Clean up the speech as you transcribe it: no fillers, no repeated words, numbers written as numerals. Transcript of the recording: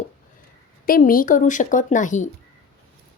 ते मी करू शकत नाही.